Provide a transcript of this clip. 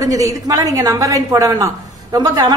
முடிஞ்சது. இதுக்கு மேல நீங்க நம்பர் லைன் போட வேண்டாம். ரொம்ப கவனம்.